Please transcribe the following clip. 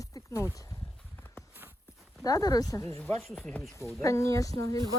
Стикнуть. Да, Даруся? Він ж бачив сніговичков, да? Конечно, він.